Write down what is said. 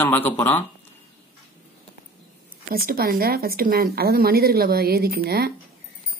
பார்க்க போகிறோம். ஃபர்ஸ்ட் பாருங்க, ஃபர்ஸ்ட் மேன், அதாவது மனிதர்களை எழுதிக்குங்க.